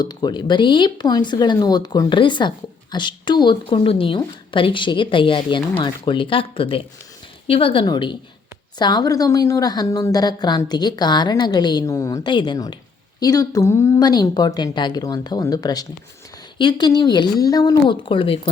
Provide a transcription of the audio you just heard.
ಓದ್ಕೊಳ್ಳಿ. ಬರೀ ಪಾಯಿಂಟ್ಸ್ಗಳನ್ನು ಓದ್ಕೊಂಡ್ರೆ ಸಾಕು. ಅಷ್ಟು ಓದ್ಕೊಂಡು ನೀವು ಪರೀಕ್ಷೆಗೆ ತಯಾರಿಯನ್ನು ಮಾಡ್ಕೊಳ್ಳಿಕ್ಕಾಗ್ತದೆ. ಇವಾಗ ನೋಡಿ, 1911ರ ಕ್ರಾಂತಿಗೆ ಕಾರಣಗಳೇನು ಅಂತ ಇದೆ ನೋಡಿ. ಇದು ತುಂಬಾ ಇಂಪಾರ್ಟೆಂಟ್ ಆಗಿರುವಂಥ ಒಂದು ಪ್ರಶ್ನೆ. ಇದಕ್ಕೆ ನೀವು ಎಲ್ಲವನ್ನು ಓದ್ಕೊಳ್ಬೇಕು.